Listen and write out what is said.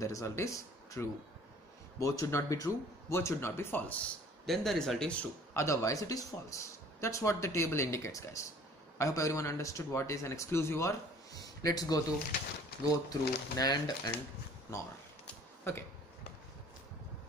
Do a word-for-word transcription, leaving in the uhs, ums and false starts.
The result is true. Both should not be true, both should not be false. Then the result is true. Otherwise it is false. That's what the table indicates, guys. I hope everyone understood what is an exclusive OR. Let's go to go through NAND and NOR. Okay.